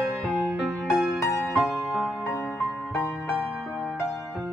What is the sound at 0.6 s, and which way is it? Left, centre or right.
Music, centre.